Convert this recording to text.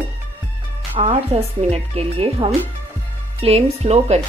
8-10 minute के लिए हम फ्लेम स्लो करके।